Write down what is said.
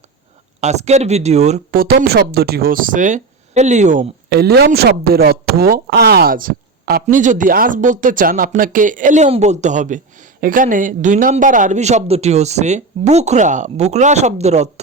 আজকের ভিডিওর প্রথম শব্দটি হচ্ছে এলিয়ম। এলিয়ম শব্দের অর্থ আজ। আপনি যদি আজ বলতে চান, আপনাকে এলিয়ম বলতে হবে। এখানে 2 নাম্বার আরবি শব্দটি হচ্ছে বুখরা। বুখরা শব্দের অর্থ।